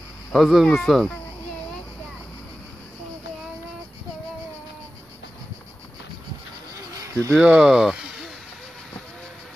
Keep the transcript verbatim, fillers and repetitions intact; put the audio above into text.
Hazır mısın? Yemek yok. Çünkü yemek kelebek. Gidiyor.